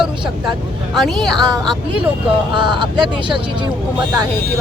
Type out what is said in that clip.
करू शकतात आणि आपली लोक, आपल्या देशाची जी हुकूमत आहे किंवा.